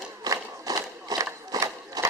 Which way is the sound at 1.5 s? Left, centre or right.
Right.